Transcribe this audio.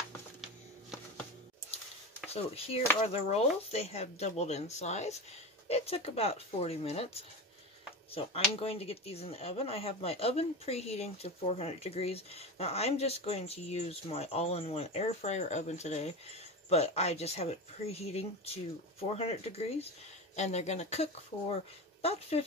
So here are the rolls. They have doubled in size. It took about 40 minutes. So I'm going to get these in the oven. I have my oven preheating to 400 degrees. Now I'm just going to use my all-in-one air fryer oven today, but I just have it preheating to 400 degrees, and they're going to cook for about 15